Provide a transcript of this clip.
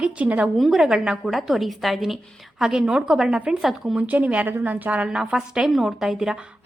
ಚಿನ್ನದ ಉಂಗುರಗಳನ್ನ ಕೂಡ ತೋರಿಸ್ತಾ ಇದ್ದೀನಿ. ಹಾಗೆ ನೋಡ್ಕೊಬರೋಣ ಫ್ರೆಂಡ್ಸ್. ಅದಕ್ಕೂ ಮುಂಚೆ ನೀವು ಯಾರಾದರೂ ನನ್ನ ಚಾನಲ್ನ ಫಸ್ಟ್ ಟೈಮ್ ನೋಡ್ತಾ ಇದ್ದೀರಾ.